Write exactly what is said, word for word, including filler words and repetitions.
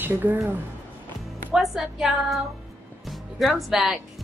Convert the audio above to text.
Your girl. What's up, y'all? Your girl's back.